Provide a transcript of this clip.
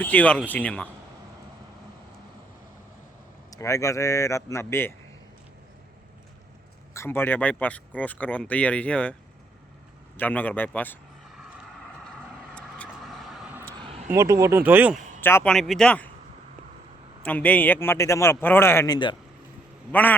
વાળું સિનેમા. વાગ્યા છે રાતના 2. ખંભાળિયા બાયપાસ ક્રોસ કરવાની તૈયારી છે હવે, જામનગર બાયપાસ. મોટું મોટું જોયું, ચા પાણી પીધા. આમ બે એક માટે તમારા ભરોડા છે નીંદર બણા.